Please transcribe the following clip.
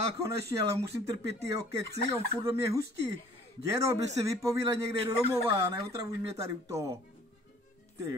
A konečně, ale musím trpět ty jeho keci, on furt do mě hustí. Dědo, by se vypovídal někde do domova, neotravuj mě tady u toho. Ty.